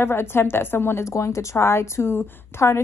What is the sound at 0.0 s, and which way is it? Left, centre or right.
A woman's voice, left.